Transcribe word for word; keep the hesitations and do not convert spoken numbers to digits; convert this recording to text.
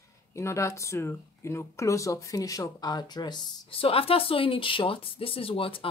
in order to, you know, close up, finish up our dress. So after sewing it short, this is what